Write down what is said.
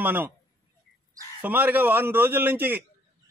మనం సుమారుగా వారం రోజుల నుంచి.